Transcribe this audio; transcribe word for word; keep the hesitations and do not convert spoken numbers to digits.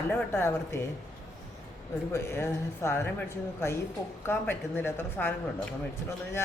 പലവട്ടം ആവർത്തിയേ ഒരു സാധനം മേടിച്ചത് കൈ പൊക്കാൻ പറ്റുന്നില്ല, അത്ര സാധനങ്ങളുണ്ട്. അപ്പോൾ മേടിച്ചിട്ട് വന്നു കഴിഞ്ഞാൽ.